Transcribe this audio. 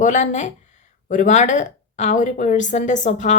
അതുപോലെ തന്നെ ഒരുപാട് ആ ഒരു പേഴ്സന്റെ സ്വഭാവം.